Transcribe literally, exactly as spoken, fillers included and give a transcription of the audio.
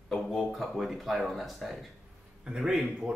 A World Cup worthy player on that stage. And they're really important.